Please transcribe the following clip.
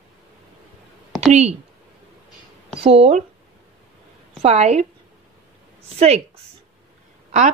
3, 4, 5, 6। आप।